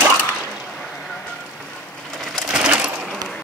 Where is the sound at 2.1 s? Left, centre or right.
Centre.